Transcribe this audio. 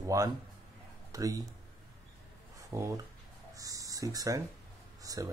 1, 3, 4, 6 and 7.